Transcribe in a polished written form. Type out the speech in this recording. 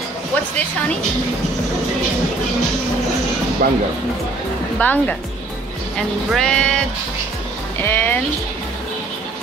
What's this, honey? Banga. Banga. And bread and